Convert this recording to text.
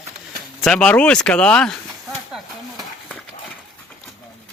Це Маруська, да? Так, це Маруська.